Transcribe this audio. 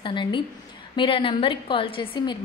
మీరు ఆ నెంబర్కి కాల్ చేసి మీరు.